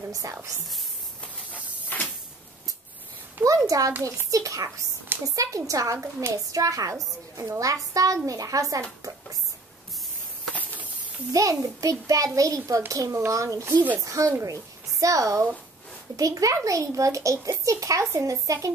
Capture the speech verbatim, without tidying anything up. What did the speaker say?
Themselves. One dog made a stick house, the second dog made a straw house, and the last dog made a house out of bricks. Then the big bad ladybug came along and he was hungry. So the big bad ladybug ate the stick house and the second